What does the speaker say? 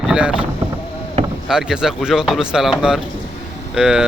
Sevgiler. Herkese kucak dolu selamlar.